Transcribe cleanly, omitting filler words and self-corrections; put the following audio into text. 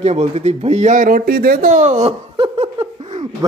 क्या बोलती थी, भैया रोटी दे दो।